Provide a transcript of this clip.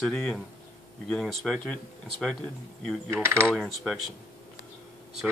City and you're getting inspected, you'll fail your inspection. So.